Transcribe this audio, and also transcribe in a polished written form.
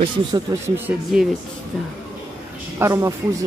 889. Да. Аромафузи.